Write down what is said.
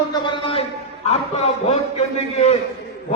করতে পারে নাই। আপনারা ভোট কেন্দ্রে গিয়ে।